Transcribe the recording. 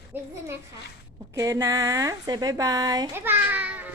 ดึงขึ้นนะคะ โอเคนะ Say bye bye. บ๊ายบาย.